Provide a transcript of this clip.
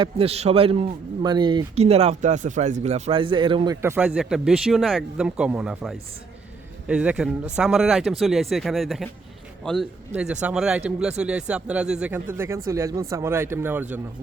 আপনার সবাই মানে কিনার আওতা আছে প্রাইসগুলো। প্রাইস এরকম একটা প্রাইস, একটা বেশিও না, একদম কমও না প্রাইস। এই যে দেখেন সামারের আইটেম চলে আসছে এখানে, দেখেন এই যে সামারের আইটেমগুলো চলে আসছে। আপনারা যে যেখান থেকে দেখেন চলে আসবেন সামারের আইটেম নেওয়ার জন্য।